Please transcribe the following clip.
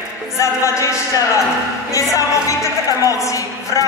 Za 20 lat niesamowitych emocji.